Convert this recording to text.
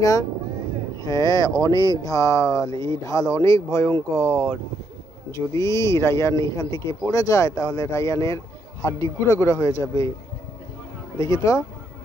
না? হ্যাঁ, অনেক ঢাল, এই ঢাল অনেক ভয়ঙ্কর। যদি রায়ান এখান থেকে পড়ে যায় তাহলে রায়ানের হাড্ডি গুঁড়া গুঁড়া হয়ে যাবে। দেখি তো।